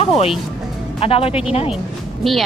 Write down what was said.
Kahoy, $1.39. Mia.